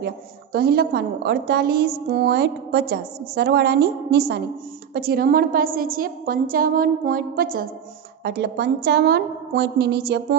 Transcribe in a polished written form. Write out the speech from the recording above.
તો અહીં લખવાનું 48.50, સરવાળાની નિશાની. પછી રમણ પાસે છે 55.50, એટલે 55 પોઈન્ટની નીચે.